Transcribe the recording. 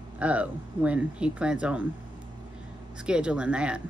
When he plans on scheduling that.